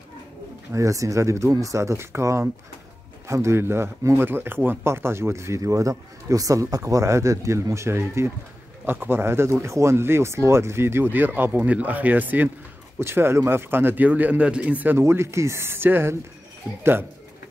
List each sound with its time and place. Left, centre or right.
0.7 s a man's voice: right
13.0 s a man's voice: right
15.0 s a man's voice: right
16.6 s speech: left